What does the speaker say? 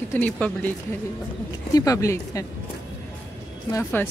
कितनी पब्लिक है, कितनी पब्लिक है। मैं फर्स्ट।